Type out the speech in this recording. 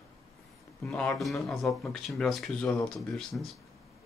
Bunun ağırlığını azaltmak için biraz közü azaltabilirsiniz.